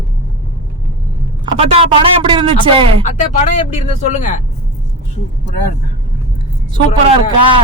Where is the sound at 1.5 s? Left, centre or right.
Centre.